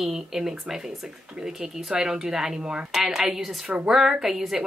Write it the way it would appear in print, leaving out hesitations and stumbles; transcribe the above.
It makes my face look really cakey, so I don't do that anymore. And I use this for work. I use it